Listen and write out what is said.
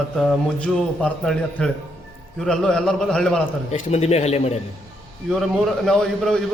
ಮತ್ತು ಮುಜ್ಜು ಪಾರ್ತನಹಳ್ಳಿ ಅಂತ ಹೇಳಿ ಇವರೆಲ್ಲ ಎಲ್ಲರೂ ಬಂದು ಹಳ್ಳಿ ಮಾಡತ್ತಾರೆ. ಎಷ್ಟು ಮಂದಿ ಮ್ಯಾಗ ಹಲ್ಲೆ ಮಾಡ್ಯಾರ? ಇವರ ಮೂರು, ನಾವು ಇಬ್ಬರು.